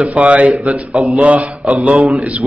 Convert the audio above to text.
Testify that Allah alone is